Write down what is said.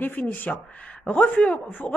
Définition.